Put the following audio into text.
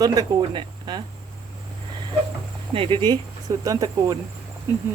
ต้นตระกูลเนี่ยฮะ ไหนดูดิสูตรต้นตระกูล